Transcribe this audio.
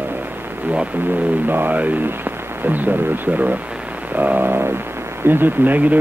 Rock and roll dies, et cetera, et cetera. Is it negative?